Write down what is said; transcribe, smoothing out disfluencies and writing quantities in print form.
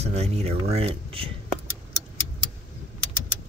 And I need a wrench.